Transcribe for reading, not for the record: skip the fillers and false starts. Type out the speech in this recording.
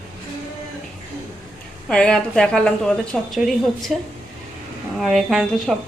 আর এখানে তো দেখালাম তোমাদের চচ্চড়ি হচ্ছে, আর এখানে তো সব।